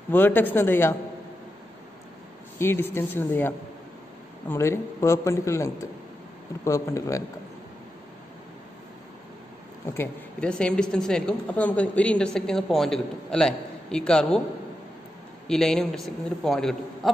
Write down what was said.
വേർട്ടെക്സിന് എന്ത് ചെയ്യുക? ഈ ഡിസ്റ്റൻസിൽ എന്ത് ചെയ്യുക? നമ്മളൊരു പേർപെൻഡിക്കുലർ ലെങ്ത്, ഒരു പേർപെൻഡിക്കുലർ വരക്കാം. ഓക്കെ, ഇത് സെയിം ഡിസ്റ്റൻസിലായിരിക്കും. അപ്പോൾ നമുക്ക് ഒരു ഇന്റർസെക്ട് ചെയ്യുന്ന പോയിന്റ് കിട്ടും അല്ലേ? ഈ കർവും ഈ ലൈനും ഇന്റർസെക്ട് ചെയ്യുന്ന ഒരു പോയിന്റ് കിട്ടും. ആ.